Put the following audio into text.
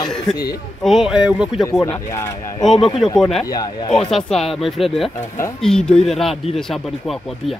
See. Oh, umekuja kuona? Yeah. Oh, umekuja kuona, eh? Yeah. Oh, sasa my friend, eh? Hii ndio ile land, ile shamba nilikuwa nakwambia.